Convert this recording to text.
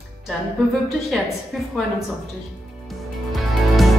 Dann bewirb dich jetzt. Wir freuen uns auf dich.